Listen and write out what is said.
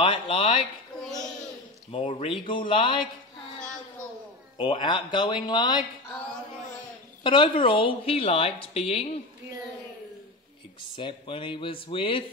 Like? Green. More regal like? Purple. Or outgoing like? Orange. But overall, he liked being blue. Except when he was with